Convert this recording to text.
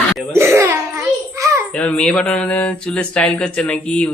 এবার মেয়ে পাঠানোর মধ্যে চুলের স্টাইল করছে নাকি?